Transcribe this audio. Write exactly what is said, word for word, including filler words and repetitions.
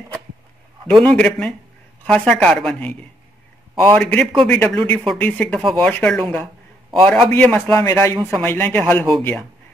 दोनों ग्रिप में खासा कार्बन है ये, और ग्रिप को भी W D forty से एक दफ़ा वॉश कर लूँगा और अब ये मसला मेरा यूँ समझ लें कि हल हो गया।